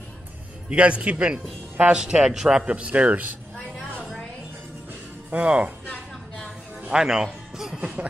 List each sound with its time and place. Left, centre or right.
0.7 s a man's voice: right
2.6 s speech: right
5.3 s speech: right
6.9 s music: centre
7.8 s a sound: right